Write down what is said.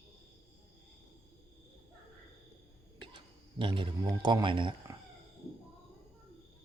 เดี๋ยวผมลงกล้องใหม่นะฮะ